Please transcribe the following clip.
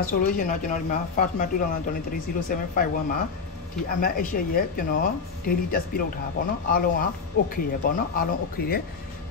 ဆိုလို့ရှိရင်တော့ကျွန်တော်ဒီမှာ First March 2023 0751မှာဒီ MH ရဲ့ကျွန်တော် daily test ပြုလုပ်ထားပါတော့။အားလုံးက okay ရပေါ့နော်အားလုံး okay တယ်။